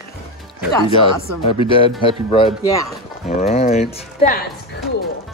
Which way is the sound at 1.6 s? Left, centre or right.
Centre.